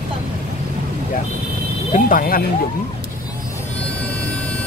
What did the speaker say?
Dạ. Kính tặng anh Dũng.